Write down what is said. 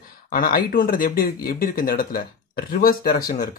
ஆனால் ஐ டூன்றது எப்படி இருக்குது? இந்த இடத்துல ரிவர்ஸ் டைரக்ஷனில் இருக்குது.